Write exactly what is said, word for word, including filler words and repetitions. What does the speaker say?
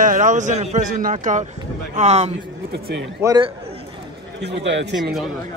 Yeah, that was an impressive knockout. Um, With the team. What? It, He's with the team Mendoza.